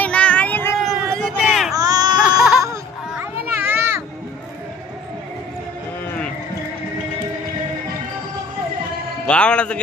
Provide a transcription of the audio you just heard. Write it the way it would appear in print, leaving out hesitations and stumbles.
வாவனத்துக்கு.